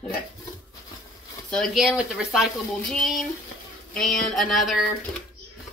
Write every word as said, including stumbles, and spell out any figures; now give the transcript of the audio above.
Okay. So again, with the recyclable jean and another